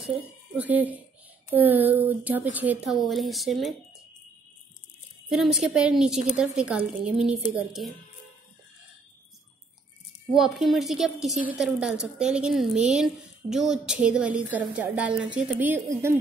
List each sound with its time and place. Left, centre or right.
0.0 s a woman's voice: centre
5.3 s a woman's voice: centre
10.3 s a woman's voice: centre